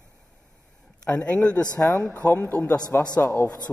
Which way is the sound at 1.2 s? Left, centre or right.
Centre.